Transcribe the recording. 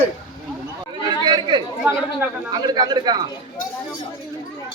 അങ്ങോട്ട്.